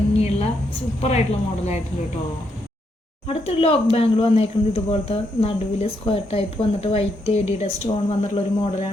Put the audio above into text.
ഭംഗിയുള്ള സൂപ്പറായിട്ടുള്ള മോഡലായിട്ടുണ്ട് കേട്ടോ. അടുത്തൊരു ലോക്ക് ബാങ്കിൾ വന്നേക്കുന്നത് ഇതുപോലത്തെ നടുവിൽ സ്ക്വയർ ടൈപ്പ് വന്നിട്ട് വൈറ്റ് ഏടിയുടെ സ്റ്റോൺ വന്നിട്ടുള്ള ഒരു മോഡലാണ്.